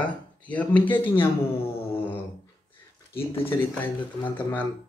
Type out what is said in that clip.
Dia menjadi nyamuk. Begitu ceritanya teman-teman.